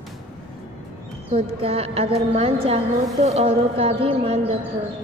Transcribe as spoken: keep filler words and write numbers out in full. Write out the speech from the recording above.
खुद का अगर मान चाहो तो औरों का भी मान रखो।